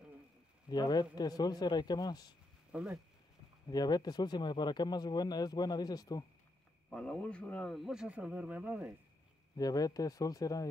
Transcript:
Diabetes, úlcera y qué más. ¿Dónde? Diabetes, úlcera, ¿para qué más buena es buena, dices tú? Para la úlcera, muchas enfermedades. Diabetes, úlcera.